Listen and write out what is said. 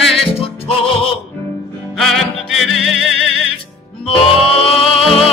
Stood tall and did it my.